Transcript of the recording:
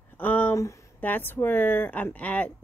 That's where I'm at.